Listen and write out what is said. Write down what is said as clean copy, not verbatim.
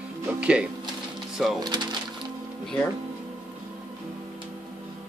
Okay, so from here.